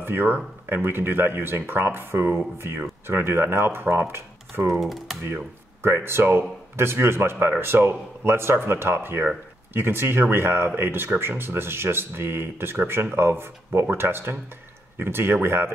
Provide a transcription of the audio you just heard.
viewer, and we can do that using promptfoo view. So we're going to do that now, promptfoo view. Great, so this view is much better. So let's start from the top here. You can see here we have a description. So this is just the description of what we're testing. You can see here we have